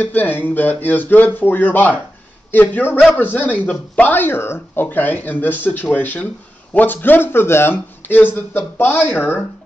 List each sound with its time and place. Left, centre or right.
0.0 s speech: left